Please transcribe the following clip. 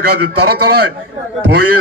కాదు, తరతర పోయే.